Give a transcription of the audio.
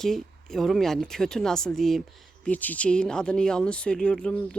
Ki yorum yani kötü nasıl diyeyim, bir çiçeğin adını yanlış söylüyordum.